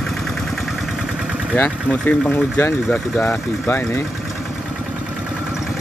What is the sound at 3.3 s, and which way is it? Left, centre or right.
Speech, left.